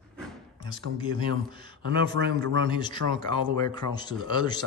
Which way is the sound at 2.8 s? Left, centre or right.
Centre.